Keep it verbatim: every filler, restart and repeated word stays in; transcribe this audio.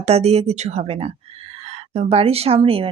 দিয়ে কিছু হবে না। তো বাড়ির সামনেই।